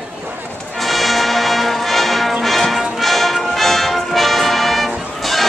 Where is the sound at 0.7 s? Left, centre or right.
Centre.